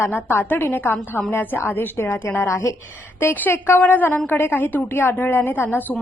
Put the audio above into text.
त्यांना तातडीने काम थांबण्याचे आदेश देण्यात येणार आहे. ते 151 जणांकडे काही त्रुटी आढळल्याने त्यांना.